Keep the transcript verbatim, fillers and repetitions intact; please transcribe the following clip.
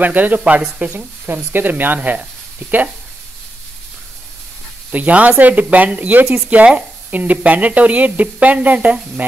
करें जो participation firms के दरमियान है, ठीक है। तो यहां से डिपेंड, ये चीज क्या है, इंडिपेंडेंट और ये डिपेंडेंट है।